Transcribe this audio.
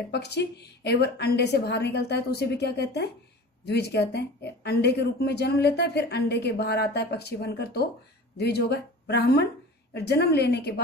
पक्षी एक बार अंडे से बाहर निकलता है तो उसे भी क्या कहते हैं? द्विज कहते हैं। अंडे के रूप में जन्म लेता है, फिर अंडे के बाहर आता है पक्षी बनकर, तो द्विज होगा। ब्राह्मण जन्म लेने के बाद।